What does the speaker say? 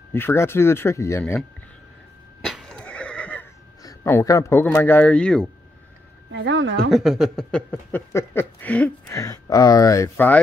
You forgot to do the trick again, man. Oh, what kind of Pokemon guy are you? I don't know. All right, 5.